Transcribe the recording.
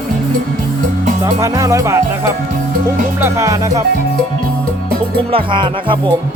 3,500 บาทนะครับ คุ้มคุ้มราคานะครับ คุ้มคุ้มราคานะครับผม